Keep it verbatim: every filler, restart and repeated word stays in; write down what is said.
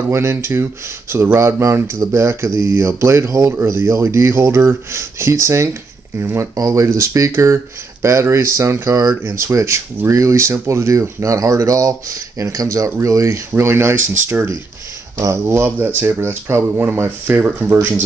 Went into. So the rod mounted to the back of the uh, blade holder or the L E D holder, heat sink, and went all the way to the speaker, batteries, sound card, and switch. Really simple to do, not hard at all, and it comes out really, really nice and sturdy. I uh, love that saber. That's probably one of my favorite conversions.